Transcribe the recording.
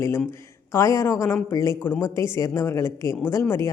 காயாரோகணம் பிள்ளை குடும்பத்தைச் சேர்ந்தவர்களுக்கே முதல்.